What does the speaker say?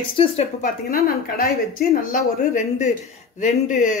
next step பார்த்தீங்கன்னா நான் கடாய் வச்சு நல்லா ஒரு ரெண்டு